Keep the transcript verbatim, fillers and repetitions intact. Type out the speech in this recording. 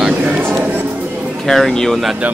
Carrying you in that dumb.